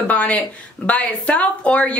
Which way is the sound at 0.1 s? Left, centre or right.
Left.